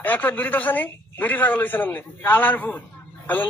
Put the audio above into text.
এক প্লেট বিড়ি দর্শানি বিড়ি পাগল হইছেন আপনি। কালারফুল।